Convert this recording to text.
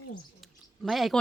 ไม่ไอคน